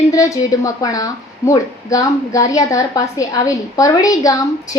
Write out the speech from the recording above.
Zed Makwana મૂળ ગામ ગારિયાધાર પાસે આવેલી પરવડી ગામ છે.